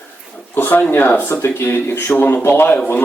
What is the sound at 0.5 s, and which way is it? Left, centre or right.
Speech, left.